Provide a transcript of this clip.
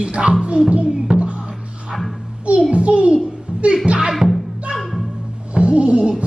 家府中大汉公主，你该当何？